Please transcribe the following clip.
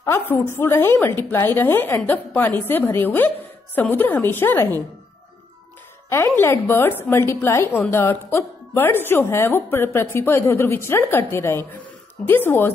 अब फ्रूटफुल रहे, मल्टीप्लाई रहे एंड the पानी से भरे हुए समुद्र हमेशा रहे। And let birds multiply on the earth, और बर्ड्स जो है वो पृथ्वी पर इधर उधर विचरण करते रहे। This was